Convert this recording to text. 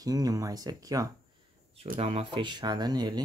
Pouquinho mais aqui, ó. Deixa eu dar uma fechada nele.